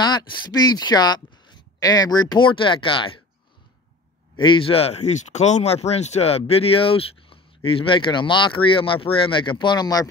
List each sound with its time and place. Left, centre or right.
0.0 s speech: centre
4.4 s speech: centre